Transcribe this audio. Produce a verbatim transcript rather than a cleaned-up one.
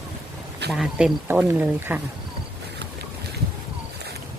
บานเต็มต้นเลยค่ะ